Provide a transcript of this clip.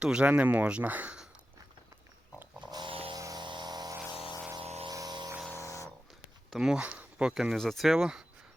Вже не можна. Тому поки не зацвіло,